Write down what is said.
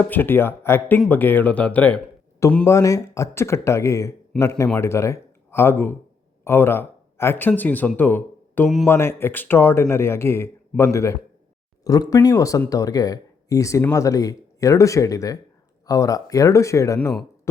ಶೆಟ್ಟಿಯ acting ಬಗ್ಗೆ ಹೇಳೋದಾದರೆ ತುಂಬಾ ಅಚ್ಚುಕಟ್ಟಾಗಿ ನಟನೆ ಮಾಡಿದ್ದಾರೆ ಹಾಗೂ ಅವರ ಆ್ಯಕ್ಷನ್ ಸೀನ್ಸ್ ಅಂತೂ ತುಂಬಾ ಎಕ್ಸ್ಟ್ರಾರ್ಡಿನರಿಯಾಗಿ ಬಂದಿದೆ. ರುಕ್ಮಿಣಿ ವಸಂತ್ ಅವ್ರಿಗೆ ಈ ಸಿನಿಮಾದಲ್ಲಿ ಎರಡು ಶೇಡ್ ಇದೆ. ಅವರ ಎರಡು ಶೇಡನ್ನು.